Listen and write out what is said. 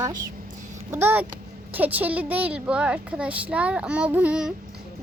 Bu da keçeli değil bu arkadaşlar ama bunun